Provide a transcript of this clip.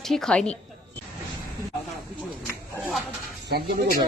ঠিক হয়নি।